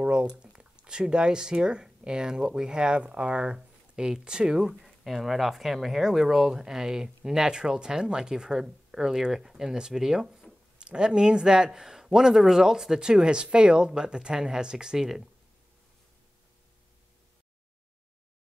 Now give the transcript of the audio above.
We'll roll 2 dice here, and what we have are a 2, and right off camera here, we rolled a natural 10, like you've heard earlier in this video. That means that one of the results, the 2, has failed, but the 10 has succeeded.